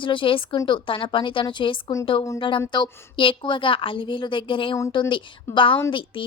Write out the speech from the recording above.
చేసుకుంటూ తన పని తను చేసుకుంటూ ఉండడంతో ఎక్కువగా అలివేలు దగ్గరే ఉంటుంది. బాగుంది.